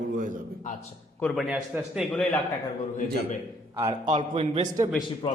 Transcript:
গরু হয়ে যাবে। আচ্ছা, কোরবানি আসতে আসতে এগুলোই লাখ টাকার গরু হয়ে যাবে। আর অল্প ইনভেস্টে বেশি।